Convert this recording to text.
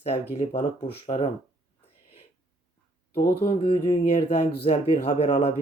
Sevgili balık burçlarım. Doğduğun büyüdüğün yerden güzel bir haber alabilir.